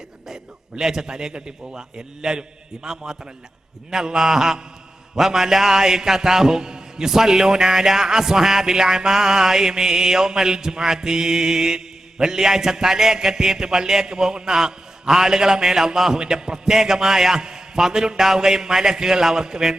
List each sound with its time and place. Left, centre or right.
0.8 s mantra: centre